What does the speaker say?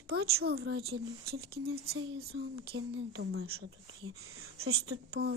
Бачила вроде, ну тільки не в цій зонки, не думаю, що тут є. Щось тут по.